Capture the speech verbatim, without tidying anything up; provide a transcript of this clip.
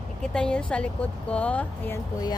Ikita niyo sa likod ko. Ayan po yan.